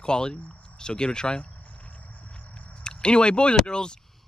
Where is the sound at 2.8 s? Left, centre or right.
Left.